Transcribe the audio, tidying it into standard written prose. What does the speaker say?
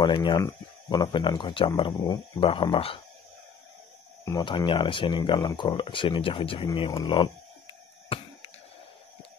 Boole ñaan ba noppi naan ko càmbar bu baax a baax. Moo tax ñaare seeni gàllankoor ak seeni jafe-jafe néewoon lool.